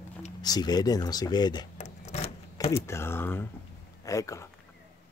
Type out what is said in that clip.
Si vede, non si vede? Capito? Eccolo.